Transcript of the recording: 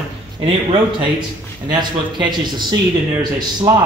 And it rotates, and that's what catches the seed, and there's a slot.